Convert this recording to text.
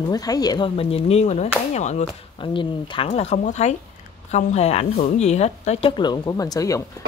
Mới thấy vậy thôi, mình nhìn nghiêng mình mới thấy nha mọi người, nhìn thẳng là không có thấy, không hề ảnh hưởng gì hết tới chất lượng của mình sử dụng.